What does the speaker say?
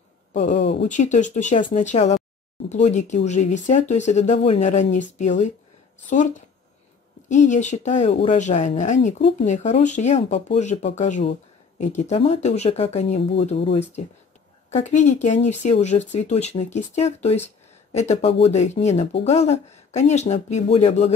Учитывая, что сейчас начало, плодики уже висят, то есть это довольно раннеспелый сорт. И я считаю урожайные. Они крупные, хорошие. Я вам попозже покажу эти томаты уже, как они будут в росте. Как видите, они все уже в цветочных кистях, то есть эта погода их не напугала. Конечно, при более